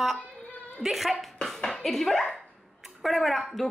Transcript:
Des crêpes. Et puis voilà. Voilà, voilà. Donc.